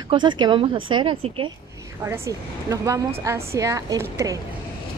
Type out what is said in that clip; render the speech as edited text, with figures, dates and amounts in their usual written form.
Cosas que vamos a hacer, así que ahora sí, nos vamos hacia el tren.